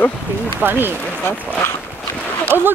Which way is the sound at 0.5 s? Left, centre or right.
Right.